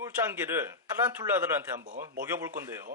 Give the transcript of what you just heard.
쫄짱게를 타란툴라들한테 한번 먹여볼 건데요.